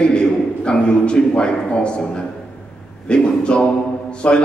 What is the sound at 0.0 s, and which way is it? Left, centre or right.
A man's voice, centre.